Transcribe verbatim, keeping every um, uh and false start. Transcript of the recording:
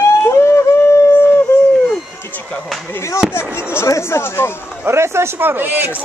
Pirotechnikus! A részes maradt!